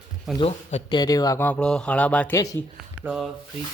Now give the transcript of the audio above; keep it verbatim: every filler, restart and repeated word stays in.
પણ જો અત્યારે વાગમાં આપણો સાડા બાર થયા છે, એટલે ફ્રી.